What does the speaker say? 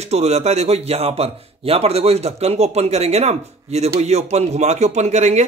Store हो जाता है। देखो यहाँ पर देखो इस ढक्कन को ओपन करेंगे ना, ये देखो ये ओपन घुमा के ओपन करेंगे।